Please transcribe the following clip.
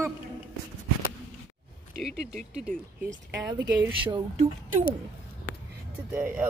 Do do do do do. Here's the alligator show. Do do. Today.